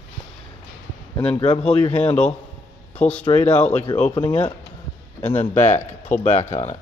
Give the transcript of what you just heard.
And then grab hold of your handle, pull straight out like you're opening it, and then back, pull back on it.